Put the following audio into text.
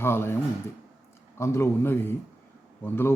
ఆలయం ఉంది. అందులో ఉన్నవి వందల.